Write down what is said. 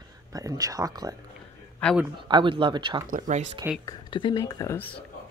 But in chocolate. I would love a chocolate rice cake. Do they make those?